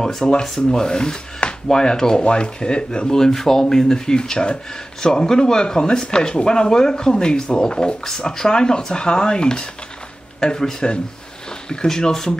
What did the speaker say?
It's a lesson learned why I don't like it. That will inform me in the future. So I'm going to work on this page, but when I work on these little books, I try not to hide everything, because, you know, some